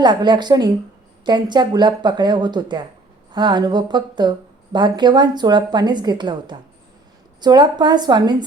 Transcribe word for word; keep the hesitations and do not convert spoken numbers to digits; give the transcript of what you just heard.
लागल्याक्षणी त्यांच्या गुलाबपाकळ्या होत होत्या. हा अनुभव फक्त भाग्यवान चोळप्पानेच घेतला होता. चोळप्पा हा स्वामींचा.